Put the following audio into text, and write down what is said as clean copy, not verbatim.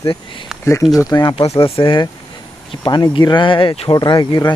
लेकिन दोस्तों यहाँ पर ऐसे है कि पानी गिर रहा है, छोड़ रहा है, गिर रहा है।